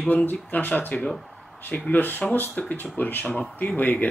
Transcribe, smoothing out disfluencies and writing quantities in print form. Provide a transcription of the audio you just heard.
জীবন জিজ্ঞাসা ছিল, সেগুলোর সমস্ত কিছু পরিসমাপ্তি হয়ে গেল।